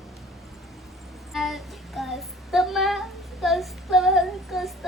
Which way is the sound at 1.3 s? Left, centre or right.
Centre.